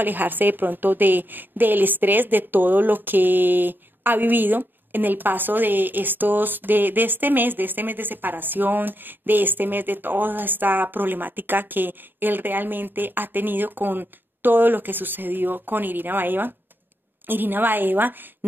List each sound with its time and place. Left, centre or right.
0.0 s a woman's voice: right